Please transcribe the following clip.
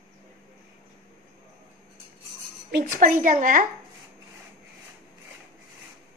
Mix பண்ணிட்டாங்க.